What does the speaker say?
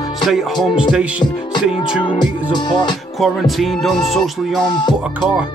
Stay at home station, staying 2 meters apart, quarantined unsocially on foot a car.